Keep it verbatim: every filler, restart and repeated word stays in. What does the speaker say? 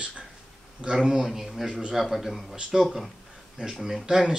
Гармонии между Западом и Востоком, между ментальностью.